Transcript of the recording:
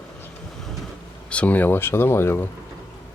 Isınmaya başladı mı acaba?